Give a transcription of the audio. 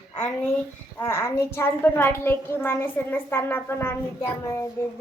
आणि छान पण वाटले की माने सर नसताना पण आम्ही त्यामध्ये.